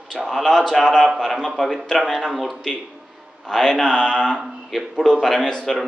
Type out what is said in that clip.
చాలా చాలా పరమ పవిత్రమైన మూర్తి. ఆయన ఎప్పుడూ పరమేశ్వరుని.